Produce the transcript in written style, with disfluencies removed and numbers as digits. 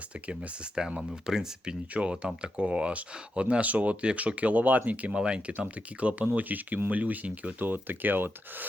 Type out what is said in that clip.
З такими системами. В принципі, нічого там такого аж. Одне, що от якщо кіловатники маленькі, там такі клапаночечки малюсінькі, ото от таке от.